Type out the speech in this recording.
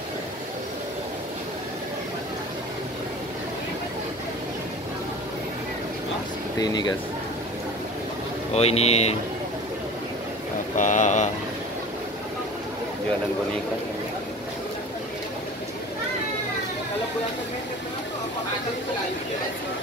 Nah, seperti ini guys. Oh, ini apa, jualan boneka.